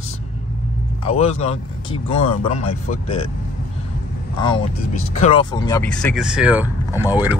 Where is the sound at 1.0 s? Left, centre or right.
Centre.